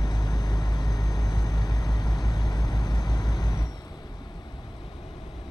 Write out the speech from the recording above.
(no speech)